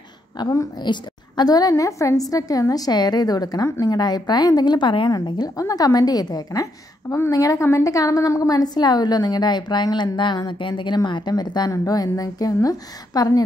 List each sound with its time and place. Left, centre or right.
0.4 s a woman's voice: left
5.6 s a woman's voice: left
11.7 s a woman's voice: left